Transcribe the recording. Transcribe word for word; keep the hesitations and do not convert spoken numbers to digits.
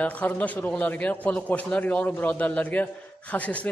Qarindosh urug'larga, qo'ni qo'shnilar, yoru birodarlarga xasislik.